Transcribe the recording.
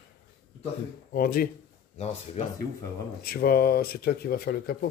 Tout à fait. Andy. Non, c'est bien. C'est ouf, hein, vraiment. C'est toi qui vas faire le capot.